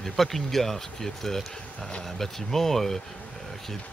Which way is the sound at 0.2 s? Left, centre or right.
Centre.